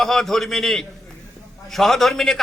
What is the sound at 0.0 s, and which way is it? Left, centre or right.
A man's voice, centre.